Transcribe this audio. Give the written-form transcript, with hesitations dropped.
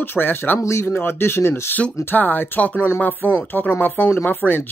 trash that I'm leaving the audition in a suit and tie, talking on my phone to my friend.